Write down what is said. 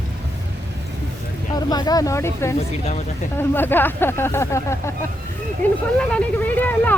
ಅವ್ರ ಮಗ ನೋಡಿ ಫ್ರೆಂಡ್ಸ್, ಅವ್ರ ಮಗ. ಇನ್ನು ಫುಲ್ ನನಗೆ ವಿಡಿಯೋ ಎಲ್ಲ.